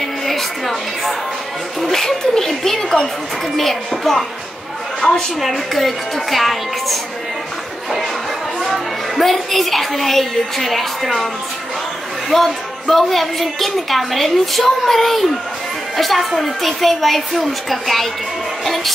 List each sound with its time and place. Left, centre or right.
0.3 s music: centre
1.8 s a woman's voice: centre
5.0 s a woman's voice: centre
5.4 s a woman's voice: centre
8.5 s a woman's voice: centre
12.3 s a woman's voice: centre